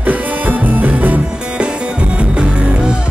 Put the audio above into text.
(no speech)